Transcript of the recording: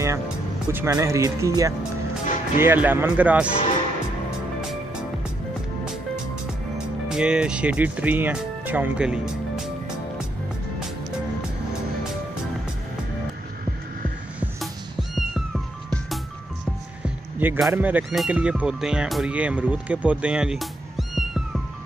हैं, कुछ मैंने ख़रीद की है। ये है लेमन ग्रास, ये शेडी ट्री हैं छाँव के लिए। ये घर में रखने के लिए पौधे हैं और ये अमरूद के पौधे हैं जी।